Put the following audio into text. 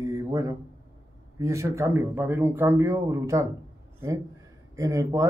Y bueno, y es el cambio, va a haber un cambio brutal, ¿eh? En el cual